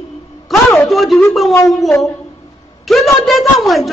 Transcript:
Kọ́rọ̀ tó di wípé wọ́n ń wo, kí ló dé táwọn ìjọba.